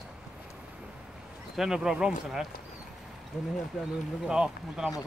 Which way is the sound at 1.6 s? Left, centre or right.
Centre.